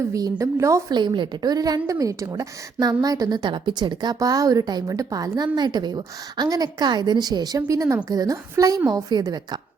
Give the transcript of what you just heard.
വീണ്ടും ലോ ഫ്ലെയിമിലിട്ടിട്ട് ഒരു 2 മിനിറ്റും കൂടെ നന്നായിട്ടൊന്ന് തിളപ്പിച്ചെടുക്കുക. അപ്പോൾ ആ ഒരു ടൈം കൊണ്ട് പാല് നന്നായിട്ട് വേവും. അങ്ങനെയൊക്കെ ആയതിനു ശേഷം പിന്നെ നമുക്കിതൊന്ന് ഫ്ലെയിം ഓഫ് ചെയ്ത് വെക്കാം.